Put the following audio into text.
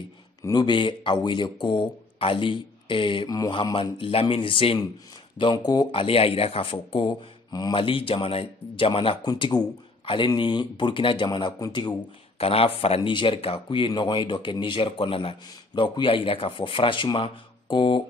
N'u bɛ a wele ko Ali Muhammad Lamine Zeine. Donc ko ale y'a yira k'a fɔ ko Mali jamana kuntigiw ale ni Burkina jamana kuntigiw kana fara Niger kan, k'u ye ɲɔgɔn ye dɔ kɛ Niger kɔnɔna na. Donc k'u y'a yira k'a fɔ franchement ko.